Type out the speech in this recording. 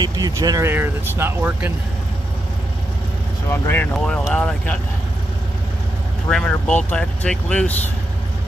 APU generator that's not working. So I'm draining the oil out. I got perimeter bolt I had to take loose.